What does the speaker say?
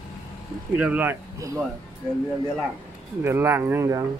เรียบร้อย เรียบร้อย เหลือล้าง เหลือล้างอย่างเดียว